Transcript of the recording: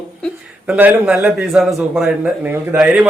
എന്തായാലും നല്ല പീസാണ്, സൂപ്പർ ആയിട്ടുണ്ട്. നിങ്ങൾക്ക് ധൈര്യം.